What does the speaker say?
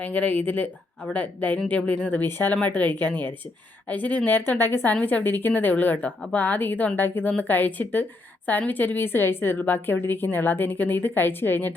ഭയങ്കര ഇതിൽ അവിടെ ഡൈനിങ് ടേബിളിൽ ഇരുന്ന് വിശാലമായിട്ട് കഴിക്കാമെന്ന് വിചാരിച്ചു. അത് ശരി, നേരത്തെ ഉണ്ടാക്കിയ സാൻഡ്വിച്ച് അവിടെ ഇരിക്കുന്നതേ ഉള്ളൂ കേട്ടോ. അപ്പോൾ ആദ്യം ഇതുണ്ടാക്കിയതൊന്ന് കഴിച്ചിട്ട് സാൻഡ്വിച്ച് ഒരു പീസ് കഴിച്ചതേ ഉള്ളൂ, ബാക്കി അവിടെ ഇരിക്കുന്നേ ഉള്ളൂ. അതെനിക്കൊന്ന് ഇത് കഴിച്ച് കഴിഞ്ഞിട്ട്.